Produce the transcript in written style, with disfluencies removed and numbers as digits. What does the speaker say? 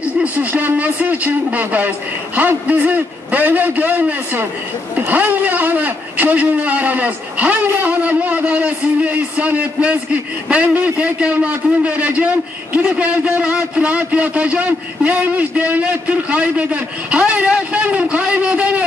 Suçlanması için buradayız. Halk bizi böyle görmesin. Hangi ana çocuğunu aramaz? Hangi ana bu adaletsizliğe isyan etmez ki? Ben bir tek evlatımı vereceğim, gidip evde rahat rahat yatacağım. Neymiş devlettir kaybeder. Hayır efendim, kaybedemez.